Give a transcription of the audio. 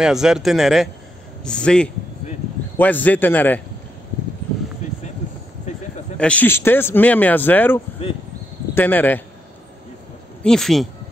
60 Ténéré Z. Ou é Z Ténéré? É XT 660 Ténéré. Enfim.